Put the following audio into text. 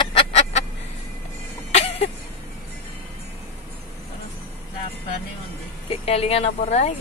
Terus labane endi? Kayak kelingan apa ora?